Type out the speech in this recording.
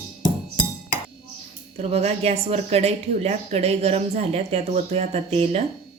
तर बघा, गॅसवर कढई ठेवल्या, कढई गरम झाल्या, त्यात वतोय आता तेल.